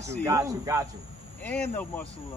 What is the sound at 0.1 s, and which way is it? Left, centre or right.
Speech, centre.